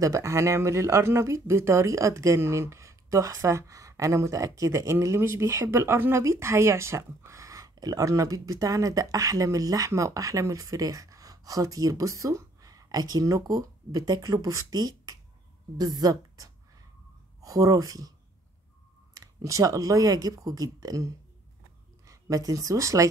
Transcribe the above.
ده بقى هنعمل القرنبيط بطريقة تجنن تحفة. أنا متأكدة ان اللي مش بيحب القرنبيط هيعشقه. القرنبيط بتاعنا ده أحلى من اللحمة وأحلى من الفراخ، خطير. بصوا اكنكم بتاكلوا بفتيك بالظبط، خرافي. ان شاء الله يعجبكم جدا. ما تنسوش like.